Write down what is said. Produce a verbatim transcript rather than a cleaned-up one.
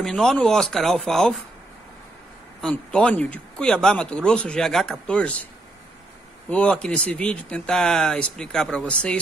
Nono Oscar Alfa Alfa, Antônio de Cuiabá, Mato Grosso, G H quatorze. Vou aqui nesse vídeo tentar explicar para vocês.